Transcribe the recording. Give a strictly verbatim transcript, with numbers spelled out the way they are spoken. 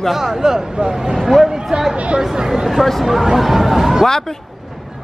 Nah, look, bro. Whoever tagged the person is the person with the money. What happened?